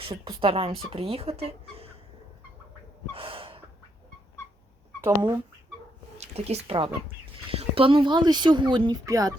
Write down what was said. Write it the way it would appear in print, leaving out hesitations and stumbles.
Що постараємося приїхати. Тому такі справи. Планували сьогодні в п'ятницю.